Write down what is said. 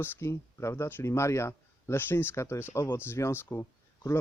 Polski, prawda? Czyli Maria Leszczyńska to jest owoc związku królowej.